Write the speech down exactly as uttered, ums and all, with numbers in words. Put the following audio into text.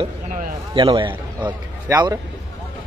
ఎనభై ఆరు. ఓకే, ఎవరు?